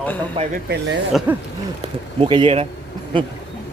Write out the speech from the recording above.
ต้องไปไม่เป็นเลย มุกแกเยอะนะ